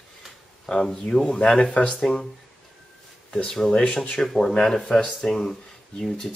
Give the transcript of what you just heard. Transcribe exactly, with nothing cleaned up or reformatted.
Um, you manifesting this relationship or manifesting you to